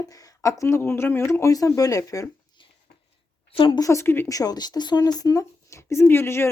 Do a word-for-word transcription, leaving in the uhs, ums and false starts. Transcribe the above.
Aklımda bulunduramıyorum. O yüzden böyle yapıyorum. Sonra bu fasikül bitmiş oldu işte. Sonrasında bizim biyoloji.